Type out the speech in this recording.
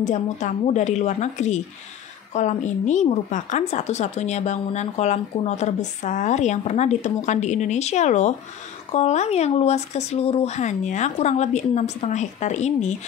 Menjamu tamu dari luar negeri. Kolam ini merupakan satu-satunya bangunan kolam kuno terbesar yang pernah ditemukan di Indonesia loh. Kolam yang luas keseluruhannya kurang lebih 6,5 hektar ini.